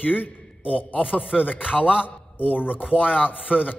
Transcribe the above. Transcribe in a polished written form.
Or offer further color or require further.